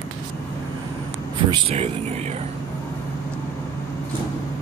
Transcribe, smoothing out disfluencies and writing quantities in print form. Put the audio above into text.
First day of the new year.